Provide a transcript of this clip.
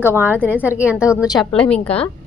ఇంకా వాళ్ళు తినేసరికి ఎంత అవుతుందో చెప్పలేము ఇంకా.